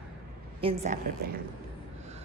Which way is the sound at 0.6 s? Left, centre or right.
Right.